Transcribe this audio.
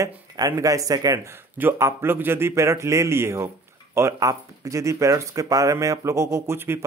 And guys second, जो आप लोग यदि पैरट ले लिए हो और आप यदि पैरट्स के बारे में आप लोगों को कुछ भी।